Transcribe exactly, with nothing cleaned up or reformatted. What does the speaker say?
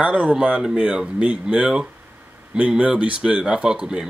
Kind of reminded me of Meek Mill. Meek Mill be spitting. I fuck with Meek.